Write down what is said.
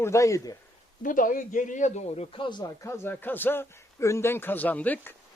Buradaydı. Bu dağı geriye doğru kaza kaza kaza önden kazandık.